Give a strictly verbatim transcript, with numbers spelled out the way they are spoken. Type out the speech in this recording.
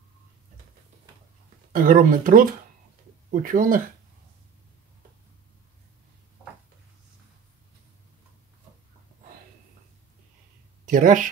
Огромный труд ученых. Тираж.